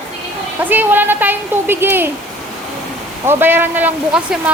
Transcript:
Kasi wala na tayong tubig eh. O, bayaran na lang bukas yung mga.